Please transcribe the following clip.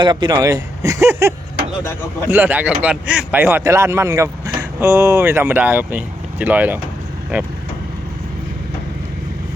ครับพี่น้องเอ้ย เราดักเอาก่อน เราดักเอาก่อนไปหอดแต่ล้านมั่นครับ โอ้ไม่ธรรมดาครับนี่ที่ลอยเราครับ